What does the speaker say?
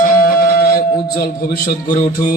সম্ভাবনাময় উজ্জ্বল ভবিষ্যৎ গড়ে উঠুক।